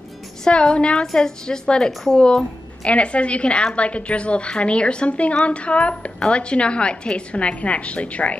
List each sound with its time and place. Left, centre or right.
0.5 s a woman's voice: left
2.9 s a woman's voice: left